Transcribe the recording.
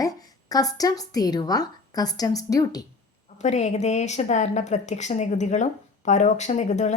Customs തീരുവ, customs duty. അപ്പോൾ ഒരു ഏകദേശ ധാരണ പ്രത്യക്ഷ നികുതികളും പരോക്ഷ നികുതികളും.